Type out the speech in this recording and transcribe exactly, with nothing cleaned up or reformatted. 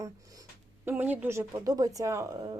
Ну, мені дуже подобається.